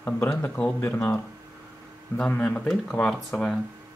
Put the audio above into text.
От бренда Claude Bernard. Данная модель кварцевая.